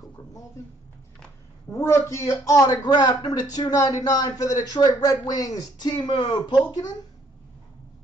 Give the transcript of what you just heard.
Grimaldi. Rookie autograph number to 299 for the Detroit Red Wings, Teemu Pulkkinen.